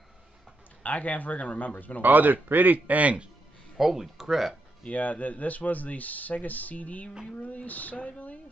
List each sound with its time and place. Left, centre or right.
0.8 s a man's voice: left
2.0 s a man's voice: right
3.7 s speech: centre
4.9 s a man's voice: left